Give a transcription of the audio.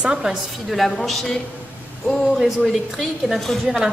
Simple, hein, il suffit de la brancher au réseau électrique et d'introduire à